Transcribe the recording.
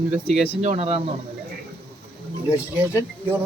Investigation ജോണറാണെന്ന് തോന്നുന്നില്ലേ? Investigation.